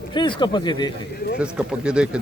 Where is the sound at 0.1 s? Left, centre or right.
Centre.